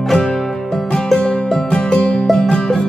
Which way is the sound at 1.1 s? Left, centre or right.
Left.